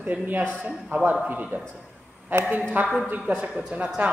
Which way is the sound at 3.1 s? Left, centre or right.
Centre.